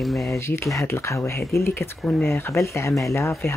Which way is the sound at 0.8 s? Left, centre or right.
Left.